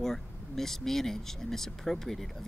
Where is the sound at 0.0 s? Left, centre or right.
Centre.